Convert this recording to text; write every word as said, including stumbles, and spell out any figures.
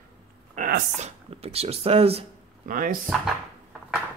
As the picture says, nice.